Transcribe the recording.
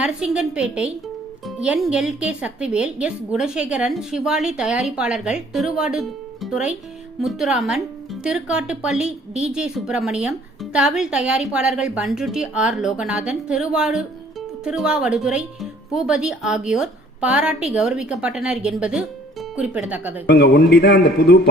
Narasinganpettai NLK Sakthivel, S Gunasekaran, Shivali தயாரிப்பாளர்கள் Thiruvaduthurai Muthuraman, Thirukattupalli DJ Subramaniam, தவில் தயாரிப்பாளர்கள் Panruti R Loganathan, Thiruvavaduthurai Boopathi ஆகியோர் பாராட்டி கௌரவிக்கப்பட்டனர் என்பது குறிப்பிடத்தக்கது. இவங்க ஒண்டி தான் அந்த புது.